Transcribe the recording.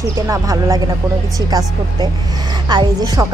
শীতে না ভালো লাগে না কোনো কিছুই কাজ করতে। আর এই যে সকাল।